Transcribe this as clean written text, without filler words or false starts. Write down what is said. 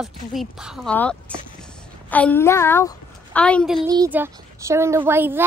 After we parked, and now I'm the leader showing the way there.